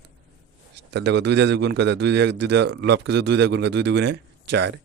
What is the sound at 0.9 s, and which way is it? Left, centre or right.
A man's voice, right.